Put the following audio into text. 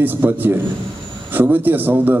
Потерь. Чтобы те солдаты.